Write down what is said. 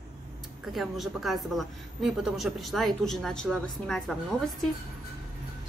Как я вам уже показывала. Ну и потом уже пришла и тут же начала снимать вам новости.